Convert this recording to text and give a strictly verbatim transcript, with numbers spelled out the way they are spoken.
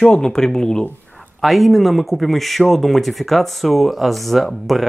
Одну приблуду. А именно, мы купим еще одну модификацию с.